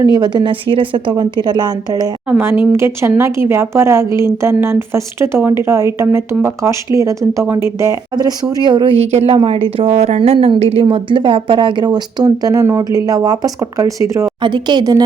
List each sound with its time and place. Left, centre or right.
0.0 s speech: right
1.1 s a woman's voice: right
2.4 s a woman's voice: right
8.1 s a woman's voice: right
12.6 s a woman's voice: right
13.1 s speech: right
14.4 s speech: right